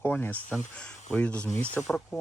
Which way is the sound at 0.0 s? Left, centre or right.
Left.